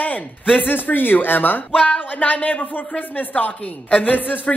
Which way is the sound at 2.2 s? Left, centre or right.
Left.